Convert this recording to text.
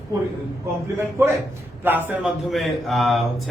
Complement করে প্লাসের মাধ্যমে হচ্ছে।